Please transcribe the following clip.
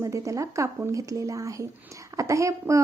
त्याला कापून घेतलेलं आहे. आता हे